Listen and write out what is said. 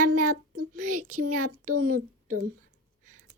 Ben yaptım. Kim yaptı unuttum.